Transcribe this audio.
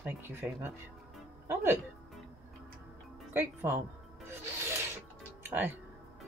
Thank you very much. Oh look, Grape Farm. Hi.